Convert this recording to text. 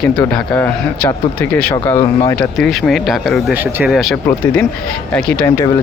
কিন্তু ঢাকা চাঁদপুর থেকে সকাল 9টা 30 মিনিট ঢাকার উদ্দেশ্যে ছেড়ে আসে প্রতিদিন একই টাইম টেবিলে।